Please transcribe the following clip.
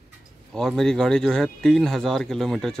और मेरी गाड़ी जो है 3000 किलोमीटर।